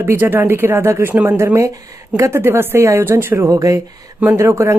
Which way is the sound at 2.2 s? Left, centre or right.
Right.